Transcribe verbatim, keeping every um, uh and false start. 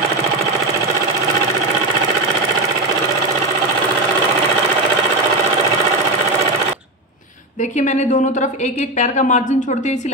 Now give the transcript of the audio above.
देखिए मैंने दोनों तरफ एक एक पैर का मार्जिन छोड़ते हुए सिलाई।